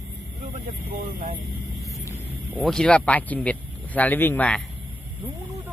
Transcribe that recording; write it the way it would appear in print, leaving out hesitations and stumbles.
ไม่รู้มันจะโกตรงไหน โอ้คิดว่าปลากินเบ็ดสาเลยวิ่งมา นู้น